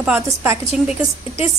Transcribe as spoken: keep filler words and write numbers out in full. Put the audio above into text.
About this packaging because it is.